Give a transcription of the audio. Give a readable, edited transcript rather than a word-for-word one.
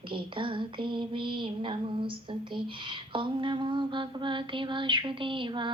গীতা দেবী নমস্তুতে। ওম নমো ভগবতে বাসুদেবায়।